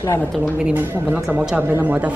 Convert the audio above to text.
להם, אתם לא מבינים, אין כמו בנות, למרות שהבן המועדף.